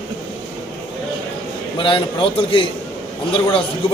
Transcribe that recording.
మరి ఆయన ప్రవర్తనకి అందరూ కూడా సిగ్గు.